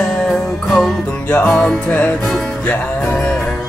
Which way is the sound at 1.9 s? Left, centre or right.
Centre.